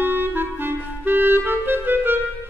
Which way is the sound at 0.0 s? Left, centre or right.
Right.